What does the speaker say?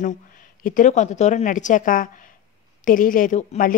ఇద్దరు కొంత దూరం నడిచాక తెలియలేదు. మళ్ళీ.